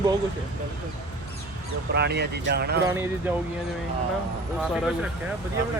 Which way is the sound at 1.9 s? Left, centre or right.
Right.